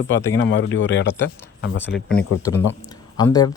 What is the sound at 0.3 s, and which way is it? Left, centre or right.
Speech, left.